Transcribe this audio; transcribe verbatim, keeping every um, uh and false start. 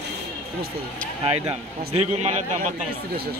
High দাম, দ্বিগুণ মালের দাম বর্তমানে।